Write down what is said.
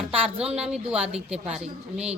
তার জন্য আমি দোয়া দিতে পারি। আমি।